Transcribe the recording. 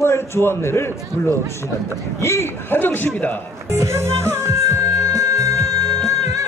정말 좋았네를 불러주신답니다. 이하정 씨입니다.